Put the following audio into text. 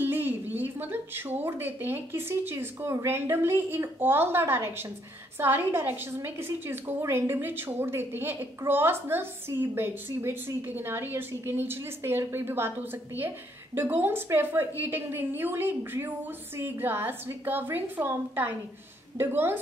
Leave, leave मतलब छोड़ देते हैं किसी चीज को randomly in all the directions, सारी डायरेक्शंस में किसी चीज को वो रैंडमली छोड़ देते हैं across the sea bed, sea bed sea के किनारे या सी के निचले स्तर पे भी बात हो सकती है। Dugongs prefer eating the newly grew sea grass recovering from tiny. Dugongs.